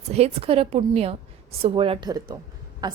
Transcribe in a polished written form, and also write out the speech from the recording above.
हेच खरं पुण्य सोहळा ठरतो.